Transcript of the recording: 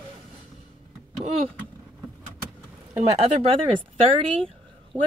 And my other brother is 30. What